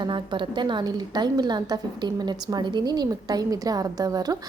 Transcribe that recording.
ಚೆನ್ನಾಗಿ ಬರುತ್ತೆ. ನಾನಿಲ್ಲಿ ಟೈಮ್ ಇಲ್ಲ ಅಂತ 15 ಮಿನಿಟ್ಸ್ ಮಾಡಿದ್ದೀನಿ. ನಿಮಗೆ ಟೈಮ್ ಇದ್ದರೆ ಅರ್ಧ ಅವರು.